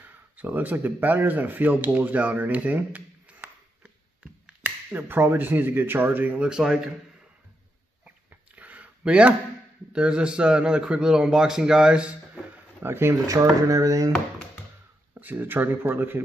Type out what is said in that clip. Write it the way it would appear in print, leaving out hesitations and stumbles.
So it looks like the battery doesn't feel bulged out or anything. It probably just needs a good charging, it looks like. But yeah, there's this another quick little unboxing, guys. Came with the charger and everything. Let's see the charging port looking.